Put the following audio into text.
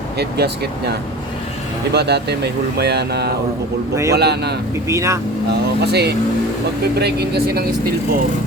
Head gasket niya. Di ba dati may hulmaya na ulbok-ulbok? Ngayon, Wala na. Pipina. Oo, kasi magbe-break in kasi ng steel bore.